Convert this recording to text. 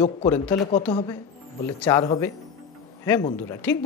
যোগ করেন তাহলে কত হবে? বলে 4 হবে। হ্যাঁ বন্ধুরা, ঠিক।